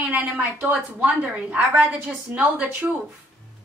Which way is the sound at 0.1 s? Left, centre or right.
Right.